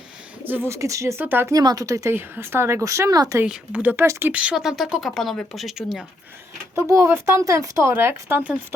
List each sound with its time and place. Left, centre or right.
0.4 s speech: right
0.7 s speech: right
1.2 s speech: right
1.5 s speech: right
2.1 s speech: right
3.4 s a woman's voice: centre
4.0 s speech: right
4.3 s speech: centre
6.7 s speech: right